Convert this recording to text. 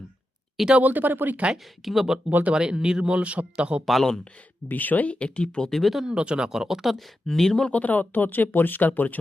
এটাও বলতে পারে পরীক্ষায়, কিংবা বলতে পারে নির্মল সপ্তাহ পালন বিষয়ে একটি প্রতিবেদন রচনা করো। অর্থাৎ নির্মল কথার অর্থ হচ্ছে পরিষ্কার পরিচ্ছন্ন।